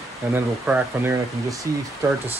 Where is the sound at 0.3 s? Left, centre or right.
Centre.